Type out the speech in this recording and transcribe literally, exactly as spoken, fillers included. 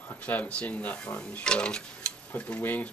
Because I haven't seen enough on the show. Put the wings.